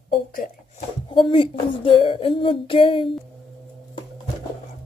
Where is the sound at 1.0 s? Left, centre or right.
Centre.